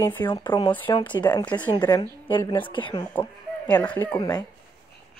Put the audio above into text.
فيهم promotion ابتداء من 30 درهم يا البنات، كيحمقوا. يلا خليكم معايا.